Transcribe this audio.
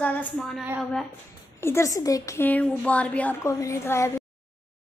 ज़्यादा सामान आया हुआ है। इधर से देखें, वो बाहर भी आपको मैंने दिखाया।